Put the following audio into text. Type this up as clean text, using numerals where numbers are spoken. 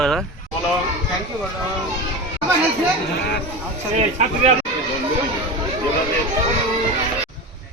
বলো।